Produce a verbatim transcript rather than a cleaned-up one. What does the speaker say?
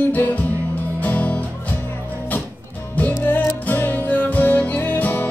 Down. When they bring that wagon.